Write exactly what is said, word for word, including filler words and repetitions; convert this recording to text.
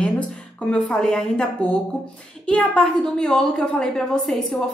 Como eu falei ainda há pouco. E a parte do miolo que eu falei pra vocês que eu vou